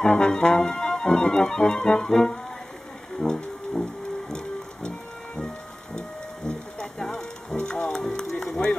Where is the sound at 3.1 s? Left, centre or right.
Centre.